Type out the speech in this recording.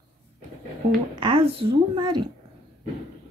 O azul marinho.